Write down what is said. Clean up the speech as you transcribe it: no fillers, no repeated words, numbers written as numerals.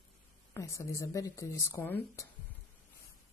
Aj sad izaberite diskont.